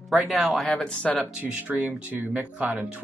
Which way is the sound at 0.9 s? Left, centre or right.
Left.